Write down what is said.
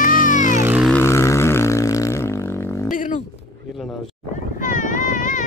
ಇಲ್ಲ.